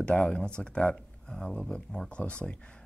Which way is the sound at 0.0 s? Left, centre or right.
Left.